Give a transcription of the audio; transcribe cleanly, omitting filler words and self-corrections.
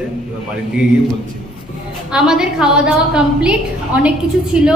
এবার বাড়ির দিকে গিয়ে বলছি। আমাদের খাওয়া দাওয়া কমপ্লিট, অনেক কিছু ছিল।